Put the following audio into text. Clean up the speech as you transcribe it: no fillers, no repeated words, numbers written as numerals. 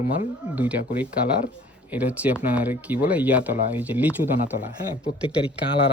রুমাল দুইটা করে কালার। এটা হচ্ছে আপনার কি বলে ইয়াতলা, এই যে লিচু দানাতলা। হ্যাঁ, প্রত্যেকটারই কালার।